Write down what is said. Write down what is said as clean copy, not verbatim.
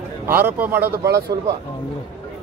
ಆರೋಪ ಮಾಡೋದು ಬಹಳ ಸುಲಭ.